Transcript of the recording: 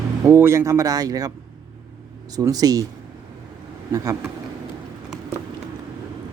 โอ้ยังธรรมดาอีกเลยครับ 04 นะครับ